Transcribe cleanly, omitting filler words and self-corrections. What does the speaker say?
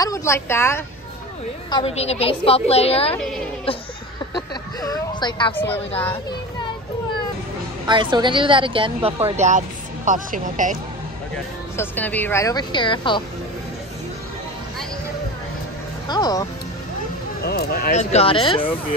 I would like that. Oh, yeah. Probably being a baseball player. It's like, absolutely not. All right, so we're going to do that again before Dad's costume, okay? Okay. So it's going to be right over here. Oh. Oh. Oh, my eyes are going to be so